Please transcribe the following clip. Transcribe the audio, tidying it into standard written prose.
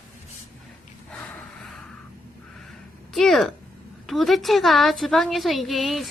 쭈! 도대체가 주방에서 이게.